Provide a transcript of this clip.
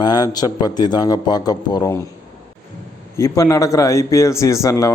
மேட்சை பற்றி தாங்க பார்க்க போகிறோம். இப்போ நடக்கிற ஐபிஎல் சீசனில்.